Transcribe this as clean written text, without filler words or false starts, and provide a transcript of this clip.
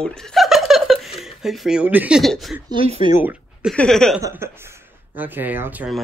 I failed. I failed. Okay, I'll turn my